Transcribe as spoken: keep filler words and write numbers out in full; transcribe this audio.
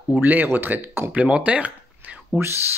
ou les retraites complémentaires, ou